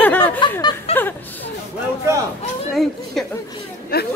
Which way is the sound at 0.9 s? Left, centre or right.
Left.